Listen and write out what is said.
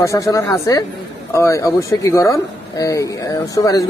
Procáconor hañsé অবশ্যই ki gorón, ei, cúfaric.